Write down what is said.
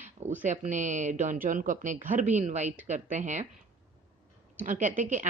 उसे अपने don John को अपने घर भी इनवाइट करते हैं और कहते हैं कि।